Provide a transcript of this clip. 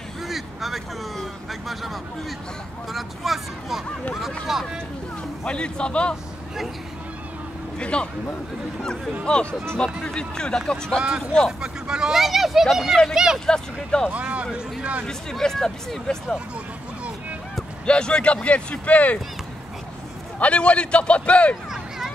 Plus vite avec Benjamin, plus vite. T'en as 3 sur toi, t'en as 3. Walid, ça va? Reda. Oh, tu vas plus vite qu'eux, d'accord? Tu vas tout droit. Pas que le ballon. Gabriel, écarte là sur Reda. Voilà, bien joué Milan. Bislim, reste là, Bislim, reste là. Dans ton dos. Bien joué, Gabriel, super. Allez, Walid, t'as pas peur.